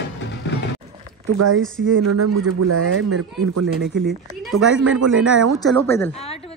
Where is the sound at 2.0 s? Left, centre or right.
Right.